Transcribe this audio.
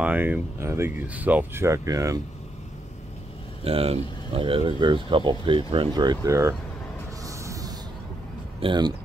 I think you self-check in, and I think there's a couple patrons right there. And